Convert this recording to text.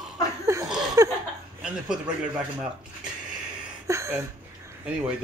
And then put the regulator back in my mouth. And anyway,